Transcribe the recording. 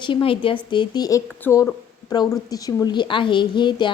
माहिती असते. ती एक चोर प्रवृत्तीची मुलगी आहे हे त्या.